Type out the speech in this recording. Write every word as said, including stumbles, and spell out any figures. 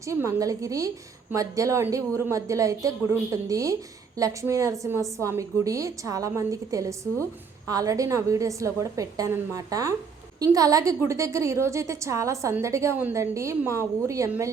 మంగళగిరి మధ్యలో అండి, ఊరు మధ్యలో అయితే గుడి ఉంటుంది. లక్ష్మీ నరసింహస్వామి గుడి చాలామందికి తెలుసు, ఆల్రెడీ నా వీడియోస్లో కూడా పెట్టానన్నమాట. ఇంకా అలాగే గుడి దగ్గర ఈరోజైతే చాలా సందడిగా ఉందండి. మా ఊరు ఎమ్మెల్యే.